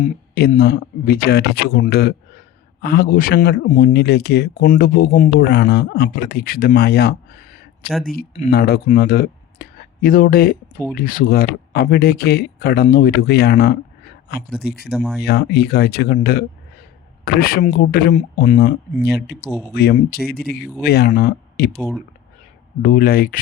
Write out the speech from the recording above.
എന്ന് വിചാരിച്ചുകൊണ്ട് ആഘോഷങ്ങൾ മുന്നിലേക്ക് കൊണ്ടുപോകുമ്പോഴാണ് അപ്രതീക്ഷിതമായ ചതി നടക്കുന്നത്. ഇതോടെ പോലീസുകാർ അവിടേക്ക് കടന്നു വരികയാണ്. അപ്രതീക്ഷിതമായ ഈ കാഴ്ച കണ്ട് കൃഷും കൂട്ടരും ഒന്ന് ഞെട്ടിപ്പോവുകയും ചെയ്തിരിക്കുകയാണ് ഇപ്പോൾ. Do like.